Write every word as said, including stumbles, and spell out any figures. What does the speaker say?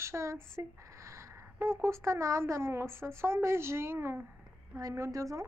Chance. Não custa nada, moça. Só um beijinho. Ai, meu Deus, eu não